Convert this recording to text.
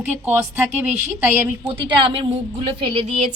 মুখে কষ থাকে বেশি, তাই আমি প্রতিটা আমের মুখগুলো ফেলে দিয়েছি।